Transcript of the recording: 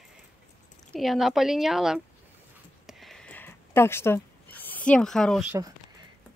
И она полиняла. Так что всем хороших.